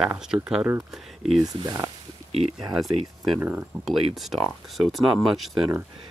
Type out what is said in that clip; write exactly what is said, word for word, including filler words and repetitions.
Faster cutter is that it has a thinner blade stock. So it's not much thinner.